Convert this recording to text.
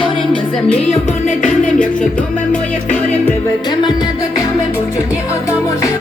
Корінь, ми землі його не тягнем, якщо думи мої хворі, приведи мене до тями, бо в човні одному.